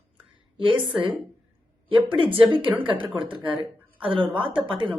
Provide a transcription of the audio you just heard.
இயேசு எப்படி ஜெபிக்கணும்னு கற்றுக் கொடுத்திருக்காரு. அதுல ஒரு வார்த்தை பார்த்தீங்கன்னா.